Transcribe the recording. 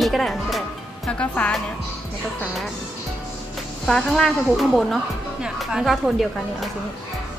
นี้ก็ได้อันนี้ก็ได้ แล้วก็ฟ้าเนี้ย แล้วก็ฟ้า ฟ้าข้างล่างชมพูข้างบนเนาะ เนี่ยฟ้า มันก็โทนเดียวกันนี่เอาสินี่